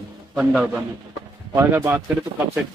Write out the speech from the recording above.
15 रुपये में। और अगर बात करें तो कप सेट।